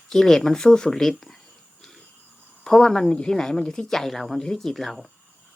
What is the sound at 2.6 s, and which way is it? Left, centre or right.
A woman's voice, centre.